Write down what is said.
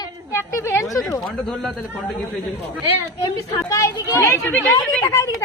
একটি পেন শুধু। ফোনটা ধরলা, তাহলে ফোনটা গিফট হয়ে যাবে। এমনি ফাঁকা এদিকে। এদিকে।